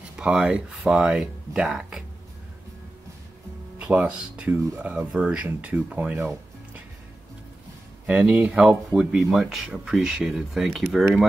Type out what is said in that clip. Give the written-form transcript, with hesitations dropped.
PiFi DAC Plus to version 2.0. Any help would be much appreciated. Thank you very much.